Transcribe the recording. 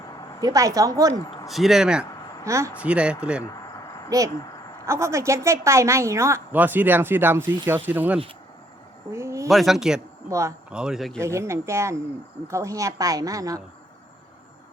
ถือป้ายสองคน สีใดแม่ ฮะ สีใดตัวเลข เด็กเอาเขาก็เขียนใส่ป้ายไม้เนาะ บ่สีแดงสีดำสีเขียวสีน้ำเงิน อุ้ย บ่ได้สังเกต บ่ อ๋อบ่ได้สังเกต ก็เห็นตั้งแต่อันเขาแห่ป้ายมาเนาะ